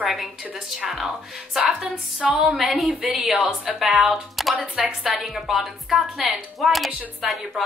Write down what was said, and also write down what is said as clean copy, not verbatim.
To this channel. So I've done so many videos about what it's like studying abroad in Scotland, why you should study abroad.